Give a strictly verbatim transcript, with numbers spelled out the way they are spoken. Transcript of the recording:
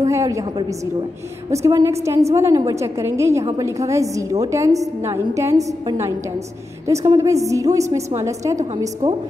है और यहाँ पर भी ज़ीरो है। उसके बाद नेक्स्ट टेंस वाला नंबर चेक करेंगे, यहाँ पर लिखा हुआ है zero tense, nine tense और नाइन टेंस, तो इसका मतलब है ज़ीरो इसमें स्मॉलेस्ट है, तो हम इसको।